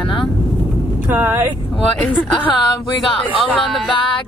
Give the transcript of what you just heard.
Hi. What is up? We got all on the back.